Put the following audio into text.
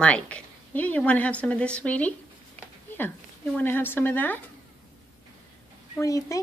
Like. Yeah, you want to have some of this, sweetie? Yeah, you want to have some of that? What do you think?